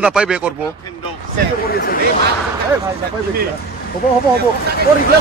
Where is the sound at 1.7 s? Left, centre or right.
Left.